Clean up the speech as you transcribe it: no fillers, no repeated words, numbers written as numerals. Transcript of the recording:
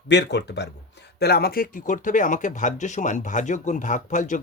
বের করতে পারবো। তাহলে আমাকে কি করতে হবে? আমাকে ভাজ্য সমান ভাজক গুণ ভাগফল যোগ।